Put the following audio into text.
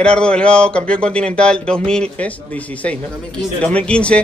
Gerardo Delgado, campeón continental 2000, ¿es? 16, ¿no? 2015. 2015.